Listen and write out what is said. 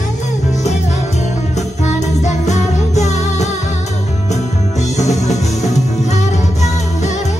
Panas dan haredang. Haredang.